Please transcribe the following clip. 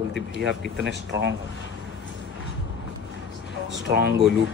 बोलती भैया आप कितने स्ट्रांग हो, स्ट्रांग गोलू।